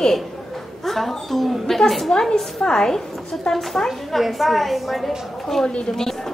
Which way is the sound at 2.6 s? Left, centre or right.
Left.